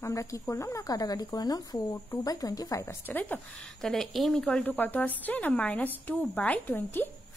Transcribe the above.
আমরা কি করলাম না কাটাকাটি করে নিলাম, 4 2 বাই 25 আসছে, তাই তো? তাহলে M equal to কত আসছে না -2 বাই 20।